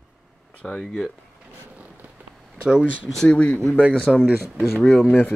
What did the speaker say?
That's how you get. So you see we making something this real Memphis.